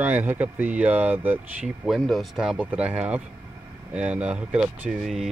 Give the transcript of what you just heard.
Try and hook up the cheap Windows tablet that I have and hook it up to the